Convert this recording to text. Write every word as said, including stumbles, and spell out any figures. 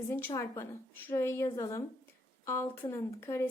Çarpanı. Şuraya yazalım. altının karesi.